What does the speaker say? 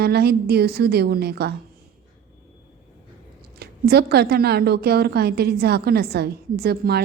कोणालाही दिसू देऊ नका. जप करताना डोक्यावर काहीतरी झाकण असावे. जपमाळे.